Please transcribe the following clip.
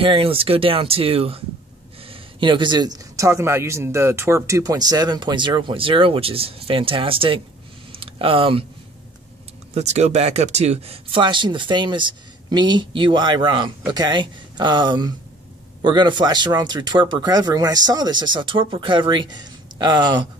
Let's go down to, you know, because it's talking about using the TWRP 2.7.0.0, which is fantastic. Let's go back up to flashing the famous MIUI ROM, okay? We're going to flash the ROM through TWRP Recovery. When I saw this, I saw TWRP Recovery.